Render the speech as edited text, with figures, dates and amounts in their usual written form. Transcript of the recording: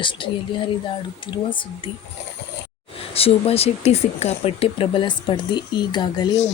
ಇಂಡಸ್ಟ್ರಿಯಲ್ಲಿ ಹರಿದಾಡುತ್ತಿರುವ ಸುದ್ದಿ. ಶೋಭಾ ಶೆಟ್ಟಿ ಸಿಕ್ಕಾಪಟ್ಟೆ ಪ್ರಬಲ ಸ್ಪರ್ಧಿ. ಈಗಾಗಲೇ.